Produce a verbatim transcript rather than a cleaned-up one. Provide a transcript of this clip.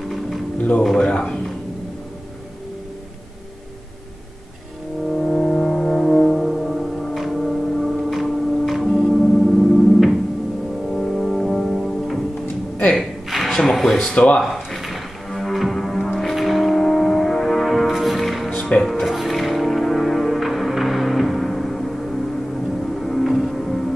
Allora. E facciamo questo, va. Aspetta.